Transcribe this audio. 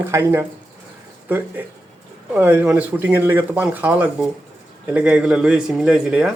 খাই না, তো মানে শুটিংয়ের লেগে তো পান খাওয়া লাগবো, এ লেগে এগুলো লইছি মিলাই জিলাইয়া।